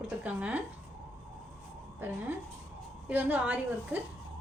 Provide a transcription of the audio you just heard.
கொடுத்துருக்காங்க பாருங்க. இது வந்து ஆரி ஒர்க்கு.